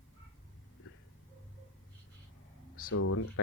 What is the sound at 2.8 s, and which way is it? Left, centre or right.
Speech, left.